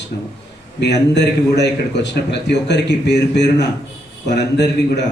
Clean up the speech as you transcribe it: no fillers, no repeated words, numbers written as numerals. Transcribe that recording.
మీ అందరికీ కూడా ఇక్కడికి వచ్చిన ప్రతి ఒక్కరికి పేరు పేరున వారందరినీ కూడా.